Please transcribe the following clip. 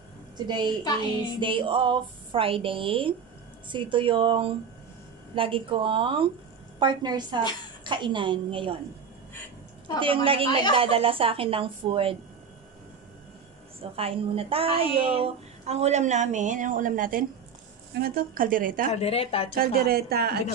Today Kain. Is day off, Friday. So ito yung lagi kong partner sa kainan ngayon. Ito yung laging nagdadala sa akin ng food. So kain muna tayo. Ang ulam namin, ang ulam natin, ano to? Kaldereta? Kaldereta. Kaldereta at